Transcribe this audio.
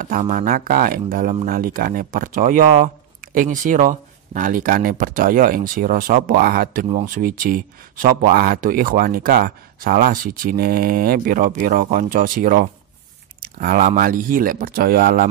Tamanaka ing dalem nalikane percaya ing sira, nalikane percaya ing sira sapa ahadun wong suwiji, sapa ahadu ikhwanika salah sijine pira-pira kanca sira, ala malihi lek percaya ala.